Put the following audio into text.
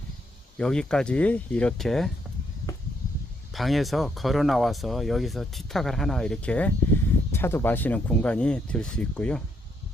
여기까지 이렇게 방에서 걸어 나와서 여기서 티탁을 하나 이렇게 차도 마시는 공간이 될 수 있고요.